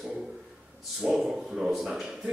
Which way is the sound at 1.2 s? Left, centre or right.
Centre.